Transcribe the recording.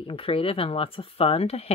And creative and lots of fun to